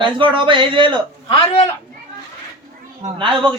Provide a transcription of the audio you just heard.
కంచికోట రూపాయి 5,000. 6,000. నాలుగు.